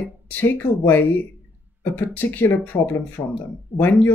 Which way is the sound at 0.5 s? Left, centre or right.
Left.